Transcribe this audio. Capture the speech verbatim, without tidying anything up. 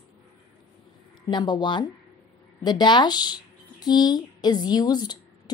Number one, the dash key is used.